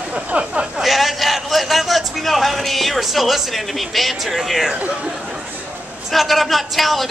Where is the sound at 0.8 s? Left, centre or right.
Centre.